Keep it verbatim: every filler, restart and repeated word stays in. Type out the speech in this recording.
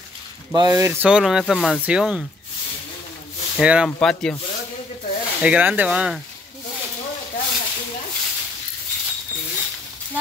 Va a vivir solo en esta mansión. Qué gran patio. Es grande, va.